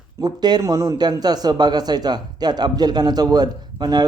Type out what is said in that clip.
गुप्तहेर म्हणून त्यांचा सहभाग असायचा. त्यात अफजलखानाचा वध, पन्हाळ.